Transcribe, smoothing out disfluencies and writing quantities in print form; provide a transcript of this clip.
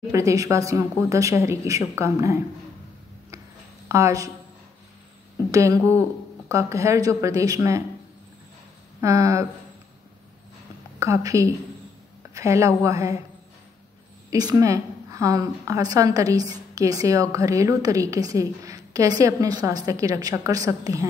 प्रदेशवासियों को दशहरे की शुभकामनाएं। आज डेंगू का कहर जो प्रदेश में काफ़ी फैला हुआ है, इसमें हम आसान तरीके से और घरेलू तरीके से कैसे अपने स्वास्थ्य की रक्षा कर सकते हैं।